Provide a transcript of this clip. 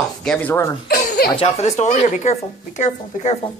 Gabby's a runner. Watch out for this door over here. Be careful. Be careful. Be careful.